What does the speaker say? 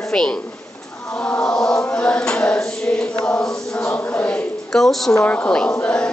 Surfing. How often does she go snorkeling? Go snorkeling.